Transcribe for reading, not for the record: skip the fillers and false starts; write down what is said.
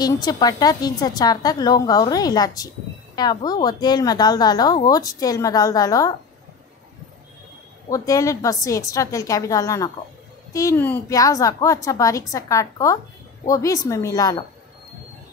Inch पट्टा 3 से 4 तक लौंग और इलायची। अब वो तेल में डाल डालो, वो तेल में डाल डालो। वो तेल बस, एक्स्ट्रा तेल क्या भी डालना ना को। 3 प्याज आपको अच्छा बारीक से काट को वो भी इसमें मिला लो।